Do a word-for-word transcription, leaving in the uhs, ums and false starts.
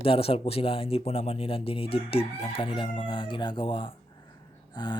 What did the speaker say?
Nagdarasal po sila, hindi po naman nila dinidibdib ang kanilang mga ginagawa. Uh,